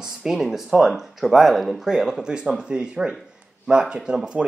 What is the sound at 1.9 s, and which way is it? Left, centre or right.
Speech, centre.